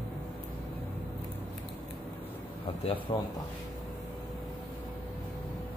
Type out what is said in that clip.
Até a frontal.